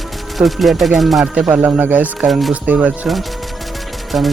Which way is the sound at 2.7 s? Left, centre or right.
Right.